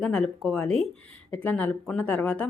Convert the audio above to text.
నలుపుకోవాలి. ఇట్లా నలుపుకున్న తర్వాత.